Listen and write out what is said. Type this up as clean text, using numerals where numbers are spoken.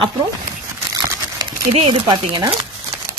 அப்புறம் இதே இது பார்த்தீங்கன்னா